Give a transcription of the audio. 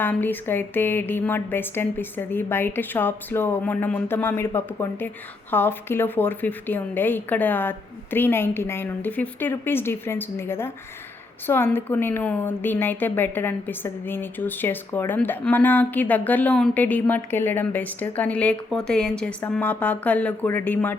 ఫ్యామిలీస్కి అయితే డీమార్ట్ బెస్ట్ అనిపిస్తుంది. బయట షాప్స్లో మొన్న ముంత మామిడి పప్పు కొంటే హాఫ్ కిలో 450 ఉండే, ఇక్కడ 399 ఉంది. 50 రూపీస్ డిఫరెన్స్ ఉంది కదా. సో అందుకు నేను దీన్ని అయితే బెటర్ అనిపిస్తుంది దీన్ని చూస్ చేసుకోవడం. మనకి దగ్గరలో ఉంటే డీమార్ట్కి వెళ్ళడం బెస్ట్, కానీ లేకపోతే ఏం చేస్తాం, మా పాకాల్లో కూడా డీమార్ట్.